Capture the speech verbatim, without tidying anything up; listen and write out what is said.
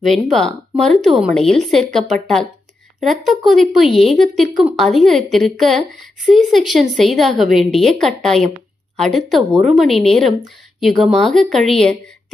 வெண்பா மருத்துவமனையில் சேர்க்கப்பட்டாள். இரத்த கொதிப்பு ஏகத்திற்கும் அதிகரித்திருக்க சி செக்ஷன் செய்தாக வேண்டிய கட்டாயம். அடுத்த ஒரு மணி நேரம் யுகமாக கழிய.